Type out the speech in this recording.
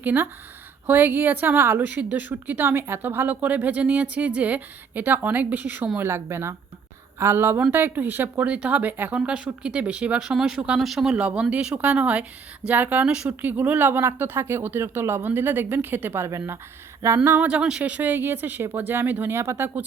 কিনা। হয়ে গিয়েছে আমার আলু সিদ্ধ। শুটকি তো আমি এত ভালো করে ভেজে নিয়েছি যে এটা অনেক বেশি সময় লাগবে না। আর লবণটা একটু হিসাব করে দিতে হবে। এখনকার শুটকিতে বেশিরভাগ সময় শুকানোর সময় লবণ দিয়ে শুকানো হয়, যার কারণে শুটকিগুলো লবণাক্ত থাকে। অতিরিক্ত লবণ দিলে দেখবেন খেতে পারবেন না। রান্না আমার যখন শেষ হয়ে গিয়েছে সে পর্যায়ে আমি ধনিয়া পাতা কুচি।